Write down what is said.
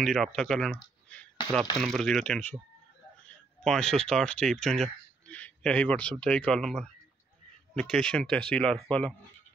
دی رابطہ کر لینا۔ رابطہ نمبر 0300 567 2355، ایہی WhatsApp تے ایہی کال نمبر۔ لوکیشن تحصیل عارف والا۔